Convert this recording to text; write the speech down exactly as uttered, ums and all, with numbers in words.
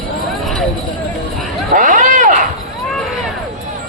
ఆ!